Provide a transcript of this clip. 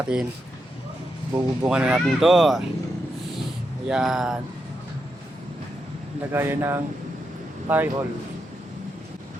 Natin. Bububungan na natin to. Ayan. Lagayan ng pie hole.